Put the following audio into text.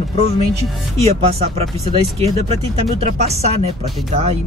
Provavelmente ia passar pra pista da esquerda pra tentar me ultrapassar, né? Pra tentar ir.